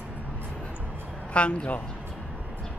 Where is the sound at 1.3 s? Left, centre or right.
Left.